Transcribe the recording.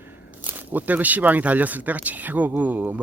꽃대 그 씨방이 달렸을 때가 최고 그.